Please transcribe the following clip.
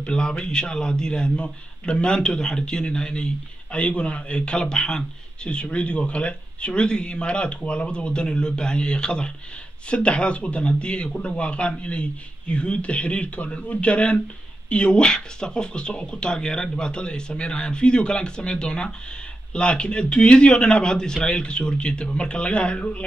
Bilaabay, insha Allah haddii yidhaahdo, dhammaantood waxaan rajeynaynaa inay ayaguna kala baxaan sida Sacuudiga oo kale. Sacuudiga iyo Imaaraadku waa labada wadan ee loo baahan yahay, iyo Qatar. Saddexdaas wadan haddii ay ku dhawaaqaan inay Yuhuudda xiriirka oo dhan u jareen iyo wax kasta, qof kasta oo ku taageera dhibaatada ay sameynayaan, video kale aan ka sameyn doonaa. Laakiin adduunyadii oo dhanaaba hadda Israa'iil kasoo horjeedaba marka laga.